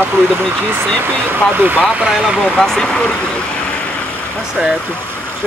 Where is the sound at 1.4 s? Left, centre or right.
Centre.